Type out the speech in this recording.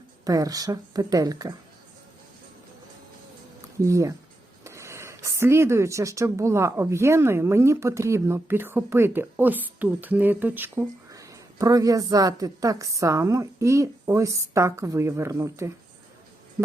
Перша петелька. Є. Слідуюче, щоб була об'ємною, мені потрібно підхопити ось тут ниточку, пров'язати так само і ось так вивернути.